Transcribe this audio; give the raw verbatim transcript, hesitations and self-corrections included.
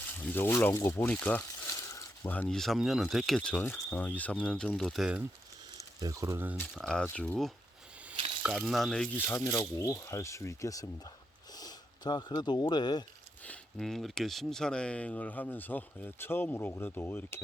이제 올라온 거 보니까 뭐 한 이, 삼 년은 됐겠죠. 어, 이, 삼 년 정도 된, 예, 그런 아주 깐난 애기삼이라고 할 수 있겠습니다. 자, 그래도 올해 음, 이렇게 심산행을 하면서, 예, 처음으로 그래도 이렇게.